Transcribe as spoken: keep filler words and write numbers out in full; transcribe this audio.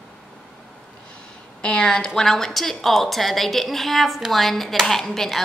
And when I went to Ulta, they didn't have one that hadn't been